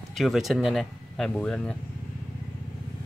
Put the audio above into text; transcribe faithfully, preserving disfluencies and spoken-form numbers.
Chưa vệ sinh nha anh em, hai bụi lên nha.